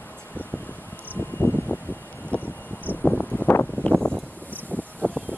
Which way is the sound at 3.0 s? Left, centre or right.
Left.